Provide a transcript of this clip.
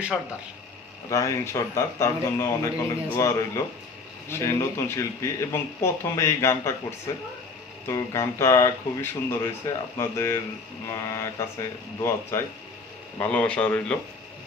সর্দার। রাহিন সর্দার, তার জন্য অনেক অনেক দোয়া রইল। সে নতুন শিল্পী এবং প্রথমে এই গানটা করছে, তো গানটা খুবই সুন্দর হয়েছে। আপনাদের কাছে দোয়া চাই, ভালোবাসা রইল।